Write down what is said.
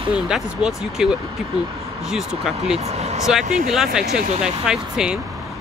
Own. That is what UK people use to calculate. So I think the last I checked was like 510.